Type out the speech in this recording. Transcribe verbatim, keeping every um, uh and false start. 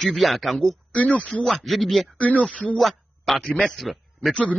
Tu viens à Kango une fois, je dis bien une fois par trimestre. Mais tu es venu.